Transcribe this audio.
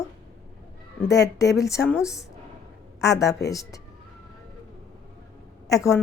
1.5 table চামচ আদা paste. এখন